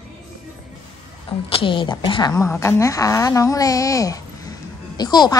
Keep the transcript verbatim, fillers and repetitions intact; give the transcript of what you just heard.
โอเค เดี๋ยวไปหาหมอกันนะคะ น้องเล ลิคูพา